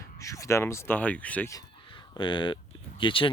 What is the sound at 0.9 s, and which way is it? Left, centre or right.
Speech, left.